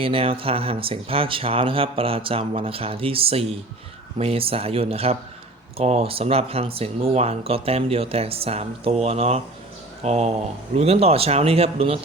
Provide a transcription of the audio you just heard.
แนวทางห่างเสียงภาคเช้านะครับ ประจำวันอังคารที่ 4 เมษายนนะครับ ก็สำหรับหางเสียงเมื่อวานก็แต้มเดียวแตก 3 ตัวเนาะ ก็ลุ้นกันต่อเช้านี้ครับลุ้นกัน